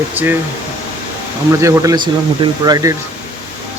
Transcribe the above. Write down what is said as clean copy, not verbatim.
হচ্ছে আমরা যে হোটেলে ছিলাম, হোটেল প্রাইডের।